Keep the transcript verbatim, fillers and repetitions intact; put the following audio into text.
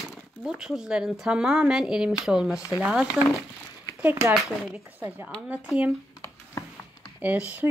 Bu tuzların tamamen erimiş olması lazım. Tekrar şöyle bir kısaca anlatayım. E, suyu